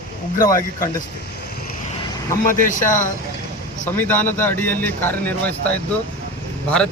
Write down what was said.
ಉಗ್ರವಾಗಿ ಖಂಡಿಸ್ತೀವಿ. ನಮ್ಮ ದೇಶ ಸಂವಿಧಾನದ ಅಡಿಯಲ್ಲಿ ಕಾರ್ಯನಿರ್ವಹಿಸ್ತಾ ಇದ್ದು, ಭಾರತ.